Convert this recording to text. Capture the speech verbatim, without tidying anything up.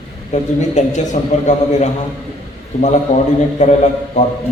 तर तुम्ही त्यांच्या संपर्कामध्ये राहा. तुम्हाला कोऑर्डिनेट करायला कॉर.